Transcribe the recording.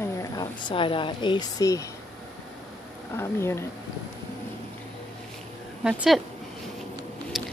And your outside AC unit. That's it.